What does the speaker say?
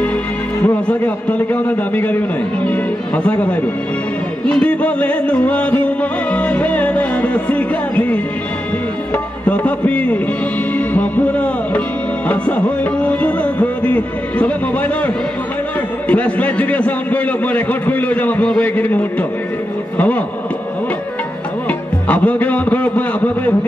মোৰ সঁচাকে অট্টালিকাও নাই, দামী গাড়ীও নাই, সঁচা কথা এইটো। দিবলে নোৱাৰো মই বেনাৰসী খাদী, তথাপি সপোনৰ আশা হৈ মোৰ লগৰী। চবে মোবাইলৰ ফ্লেছ লাইট যদি আছে অন কৰি লওক, মই ৰেকৰ্ড কৰি লৈ যাম আপোনালোকৰ এইখিনি মুহূৰ্ত। হ'ব, আপোনালোকে অন কৰক, মই আপোনালোকৰ।